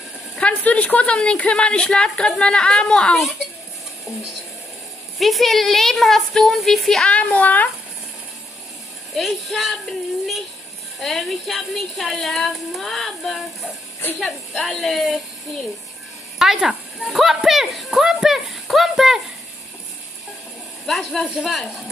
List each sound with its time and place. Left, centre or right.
0.4 s a sound: left
1.1 s a woman's voice: centre
5.2 s speech: centre
7.1 s a woman's voice: left
9.1 s speech: centre
16.3 s speech: centre
20.8 s speech: centre